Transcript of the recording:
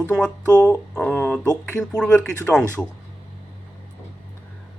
শুধুমাত্র দক্ষিণ পূর্বের কিছুটা অংশ।